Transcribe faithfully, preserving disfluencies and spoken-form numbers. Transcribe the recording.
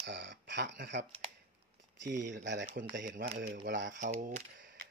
พระนะครับ ที่หลายๆคนจะเห็นว่าเออเวลาเขา